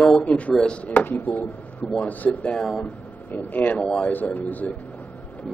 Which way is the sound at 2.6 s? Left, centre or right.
Centre.